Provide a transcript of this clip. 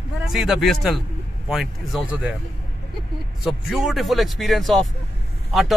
See, the BSNL point is also there. So beautiful experience of Atal.